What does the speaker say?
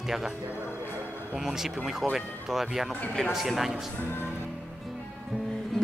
Arteaga, un municipio muy joven, todavía no cumple los 100 años.